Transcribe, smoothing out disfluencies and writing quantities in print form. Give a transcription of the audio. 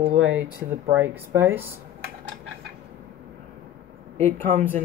All the way to the brake space. It comes in